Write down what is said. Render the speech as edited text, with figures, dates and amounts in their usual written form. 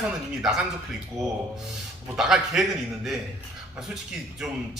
이미 나간 적도 있고 뭐 나갈 계획은 있는데 솔직히 좀.